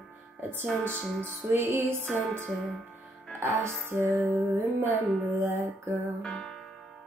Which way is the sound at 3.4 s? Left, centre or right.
Right.